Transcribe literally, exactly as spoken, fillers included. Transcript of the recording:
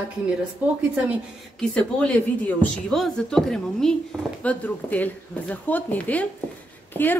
Takimi razpokicami, ki se bolje vidijo v živo, zato gremo mi v drug del, v zahodni del, kjer